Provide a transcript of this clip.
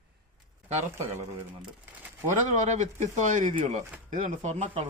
കറുത്ത കളർ വരുന്നുണ്ട്. ഓരോന്നിനും ഓരോ വ്യത്യസ്തമായ രീതിയുള്ള ഇതുണ്ട്. സ്വർണ്ണ കളർ.